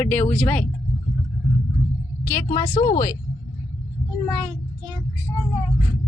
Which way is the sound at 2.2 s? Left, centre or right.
Centre.